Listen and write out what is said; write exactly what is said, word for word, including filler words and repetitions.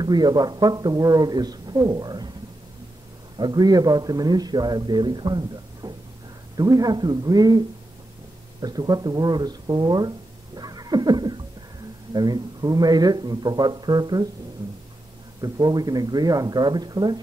Agree about what the world is for, agree about the minutiae of daily conduct. Do we have to agree as to what the world is for? I mean, who made it and for what purpose? Before we can agree on garbage collection?